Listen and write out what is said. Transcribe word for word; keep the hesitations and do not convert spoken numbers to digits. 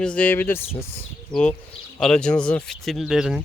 Temizleyebilirsiniz. Bu aracınızın fitillerinin.